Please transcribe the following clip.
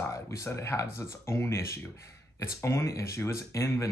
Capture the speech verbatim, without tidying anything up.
We said it has its own issue. Its own issue is inventory.